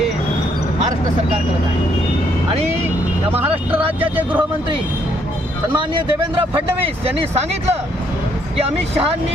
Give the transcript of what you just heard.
महाराष्ट्र सरकार करत आहे. आणि या महाराष्ट्र राज्याचे गृहमंत्री सन्माननीय देवेंद्र फडणवीस यांनी सांगितलं की अमित शहांनी.